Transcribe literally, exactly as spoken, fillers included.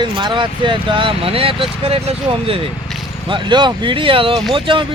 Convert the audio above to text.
મારવા જ છે તો આ મને ટચ કરે એટલે શું સમજે છે? લ્યો બીડી હાલો મોચામાં.